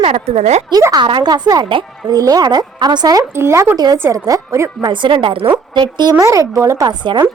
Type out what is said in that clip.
നടത്തുന്നത്. ഇത് ആറാം ക്ലാസ്സുകാരുടെ റിലേ ആണ്. അവസാനം എല്ലാ കുട്ടികളും ചേർത്ത് ഒരു മത്സരം ഉണ്ടായിരുന്നു. Red team red ball pass ചെയ്യണം.